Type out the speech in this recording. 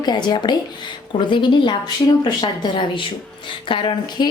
કે આજે આપણે કુળદેવીને લાપસીનો પ્રસાદ ધરાવીશું, કારણ કે